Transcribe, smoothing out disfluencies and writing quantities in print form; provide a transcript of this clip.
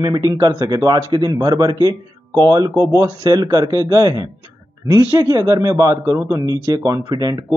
में मीटिंग कर सके। तो आज के दिन भर भर के कॉल को वो सेल करके गए हैं। नीचे की अगर मैं बात करूं तो नीचे कॉन्फिडेंट।